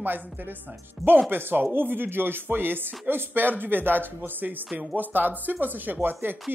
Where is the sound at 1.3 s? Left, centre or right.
Right.